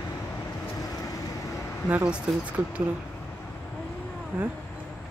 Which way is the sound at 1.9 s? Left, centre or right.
Centre.